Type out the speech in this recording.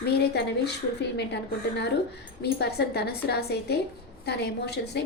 మీరే తన wish fulfilment అనుకుంటున్నారు. మీ పర్సన్ ధనుసు రాశి అయితే తన ఎమోషన్స్ని.